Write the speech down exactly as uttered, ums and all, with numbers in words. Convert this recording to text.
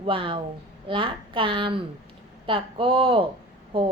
ว่าว ละกำ ตะโก้